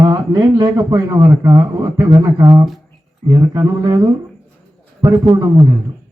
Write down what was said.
నేను లేకపోయిన వెనక ఎరకను లేదు, పరిపూర్ణము లేదు.